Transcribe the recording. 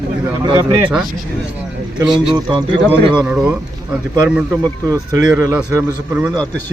ಇದು ಅಂದಾಜು ವೆಚ್ಚ. ಕೆಲವೊಂದು ತಾಂತ್ರಿಕ ತೊಂದರೆಗಳ ನಡುವೆ ಡಿಪಾರ್ಟ್ಮೆಂಟು ಮತ್ತು ಸ್ಥಳೀಯರೆಲ್ಲ ಶ್ರಮಿಸಿ ಅತಿ.